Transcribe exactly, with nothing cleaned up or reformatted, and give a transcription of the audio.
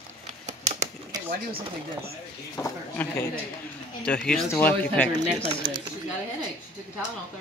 Okay, why do you always look like this? Okay. So here's the wacky No, she always has her neck packages. like this. She's got a headache. She took a Tylenol.